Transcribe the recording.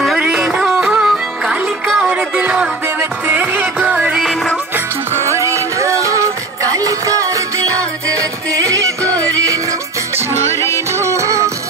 गोरी नो काली कार दिला देवे तेरी गोरी नो, गोरी नो काली कार दिला देवे तेरी गोरी नो, छोरी नो।